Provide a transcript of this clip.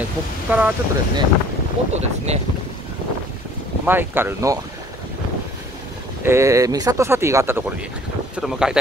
ここからちょっとですね、もっとですね、マイカルの、ミサトサティがあったところにちょっと向かいたい。